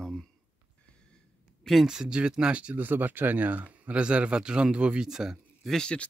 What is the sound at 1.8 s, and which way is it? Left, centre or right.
Speech, centre.